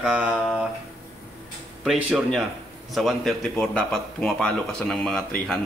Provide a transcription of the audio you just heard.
Pressure niya sa 134, dapat pumapalo ka sa ng mga 300.